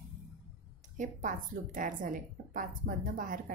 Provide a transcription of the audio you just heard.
हे 5 loop तयार झाले. 5मधनं बाहेर.